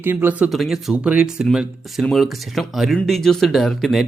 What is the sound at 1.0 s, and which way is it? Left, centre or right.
Speech, right.